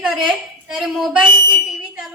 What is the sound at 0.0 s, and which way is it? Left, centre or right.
A woman's voice, centre.